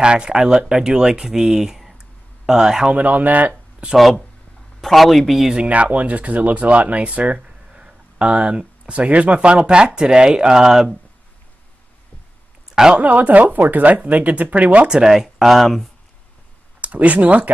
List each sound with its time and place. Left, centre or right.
0.0 s speech: centre
2.9 s speech: right
3.9 s speech: centre
5.7 s speech: right; by 11.0 s centre
12.9 s speech: right
14.9 s speech: centre
16.8 s speech: right